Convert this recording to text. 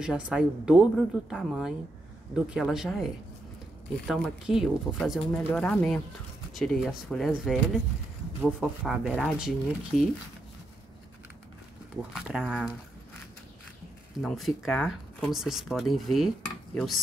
Já sai o dobro do tamanho do que ela já é. Então, aqui eu vou fazer um melhoramento. Tirei as folhas velhas, vou fofar a beiradinha aqui, pra não ficar, como vocês podem ver, eu